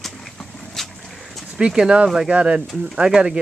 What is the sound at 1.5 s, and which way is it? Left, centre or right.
Speech, centre.